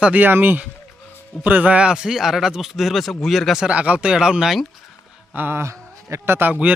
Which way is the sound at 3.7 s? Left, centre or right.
Right.